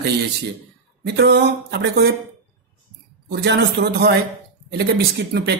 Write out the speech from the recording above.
કહીએ છીએ. મિત્રો, આપણે કોઈ ઉર્જાનો સ્ત્રોત હોય, એટલે કે બિસ્કિટનું પેકેટ.